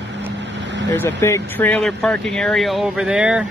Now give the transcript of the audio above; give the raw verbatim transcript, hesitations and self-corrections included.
There's a big trailer parking area over there.